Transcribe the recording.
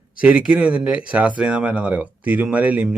ശരിക്കും ഇതിന്റെ ശാസ്ത്രീയ നാമം എന്നാണെന്നറിയോ? തിരുമല.